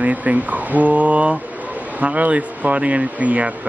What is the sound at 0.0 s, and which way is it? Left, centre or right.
Speech, right.